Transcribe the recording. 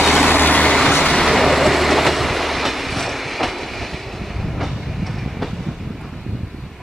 (no speech)